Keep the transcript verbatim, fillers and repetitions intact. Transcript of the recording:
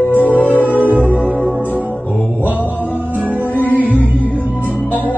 Oh, why? Oh.